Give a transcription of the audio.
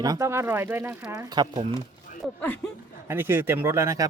มันต้องอร่อยด้วยนะคะ ครับผม อันนี้คือเต็มรถแล้วนะครับ